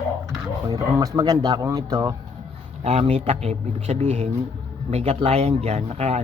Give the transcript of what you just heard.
Kung ito, kung mas maganda kung ito may takip, ibig sabihin may gatlayan dyan, naka.